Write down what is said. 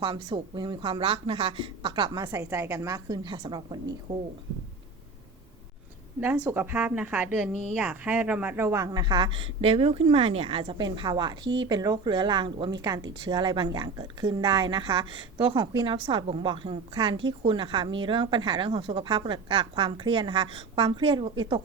ความสุขมีความรักนะคะกลับมาใส่ใจกันมากขึ้นค่ะสำหรับคนมีคู่ ด้านสุขภาพนะคะ เดือนนี้อยากให้ระมัดระวังนะคะ Devil ขึ้นมาเนี่ยอาจจะเป็นภาวะที่เป็นโรคเรื้อรัง หรือว่ามีการติดเชื้ออะไรบางอย่างเกิดขึ้นได้นะคะ ตัวของ Queen of Swords บ่งบอกถึงการที่คุณนะคะมีเรื่องปัญหาเรื่องของสุขภาพจากความเครียดนะคะ ความเครียดวิตก